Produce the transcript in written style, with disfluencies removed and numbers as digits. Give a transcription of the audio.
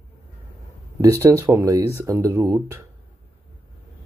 Distance formula is under root.